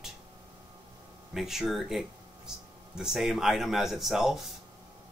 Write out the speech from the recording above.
Make sure it's the same item as itself.